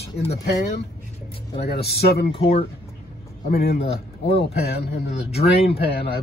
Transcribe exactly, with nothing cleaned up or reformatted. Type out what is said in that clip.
In the pan, and I got a seven quart, I mean in the oil pan, and in the drain pan, I